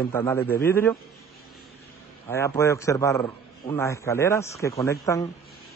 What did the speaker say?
Ventanales de vidrio. Allá puede observar unas escaleras que conectan.